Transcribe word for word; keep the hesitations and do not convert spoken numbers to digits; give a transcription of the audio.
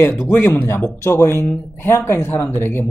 누구에게 묻느냐? 목적어인 해안가인 사람들에게.